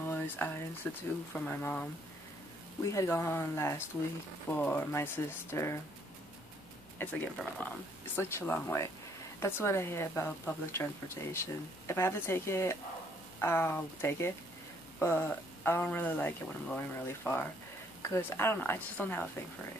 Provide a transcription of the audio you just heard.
Eye Institute for my mom. We had gone last week for my sister. It's again for my mom. It's such a long way. That's what I hate about public transportation. If I have to take it, I'll take it. But I don't really like it when I'm going really far. Because I don't know, I just don't have a thing for it.